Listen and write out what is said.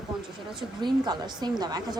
50। এটা হচ্ছে green colour, same দাম 1000।